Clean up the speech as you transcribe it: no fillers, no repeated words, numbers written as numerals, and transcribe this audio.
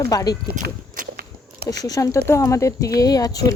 বাড়ির দিকে। তো সুশান্ত তো আমাদের দিয়েই আর চলে।